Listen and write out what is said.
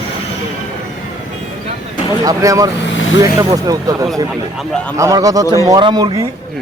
আপনি আমার দুই একটা প্রশ্নের উত্তর দেন সিম্পলি। আমার কথা হচ্ছে মরা মুরগি।